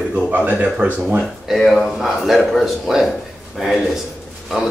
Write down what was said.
To go by. Let that person win. Hell nah, let a person win. Man, listen. I'ma